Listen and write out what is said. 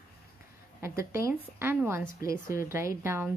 At the tens and ones place, we will write down